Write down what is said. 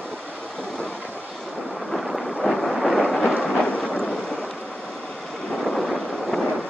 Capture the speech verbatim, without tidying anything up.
(no speech)